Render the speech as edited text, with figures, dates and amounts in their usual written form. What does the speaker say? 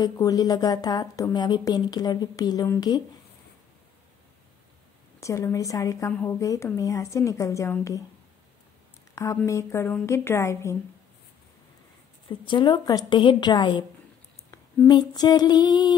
एक गोली लगा था तो मैं अभी पेन किलर भी पी लूँगी। चलो मेरी सारे काम हो गई तो मैं यहाँ से निकल जाऊँगी। अब मैं करूँगी ड्राइविंग। तो चलो करते हैं ड्राइव। मैं चली।